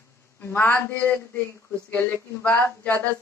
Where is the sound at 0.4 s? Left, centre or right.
Left.